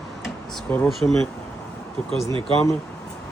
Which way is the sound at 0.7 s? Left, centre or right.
Centre.